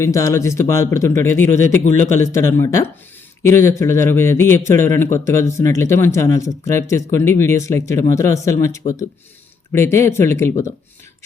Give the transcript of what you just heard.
గురించి ఆలోచిస్తూ బాధపడుతుంటాడు కదా, ఈరోజు అయితే గుళ్ళో కలుస్తాడనమాట. ఈరోజు ఎపిసోడ్లో జరగబోయేది. ఈ ఎపిసోడ్ ఎవరైనా కొత్తగా చూస్తున్నట్లయితే మన ఛానల్ సబ్స్క్రైబ్ చేసుకోండి, వీడియోస్ లైక్ చేయడం మాత్రం అస్సలు మర్చిపోద్దు. ఇప్పుడైతే ఎపిసోడ్లోకి వెళ్ళిపోదాం.